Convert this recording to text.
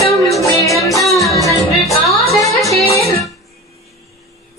மேளம்தான் அன்று காதல் தேரும்.